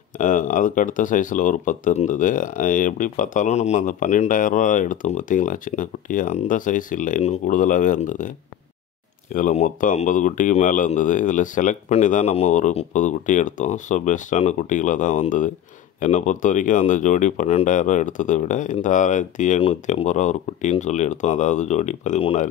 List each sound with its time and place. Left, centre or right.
0.2 s speech: left
9.3 s speech: left